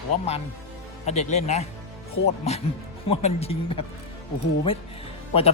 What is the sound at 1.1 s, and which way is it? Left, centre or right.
Speech, centre.